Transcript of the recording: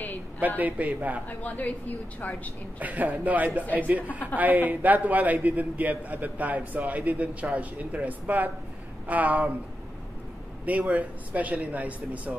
But they pay back. I wonder if you charged interest. No, I did. That one I didn't get at the time, so I didn't charge interest. But they were especially nice to me. So.